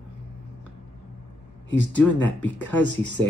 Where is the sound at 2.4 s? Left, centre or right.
Left.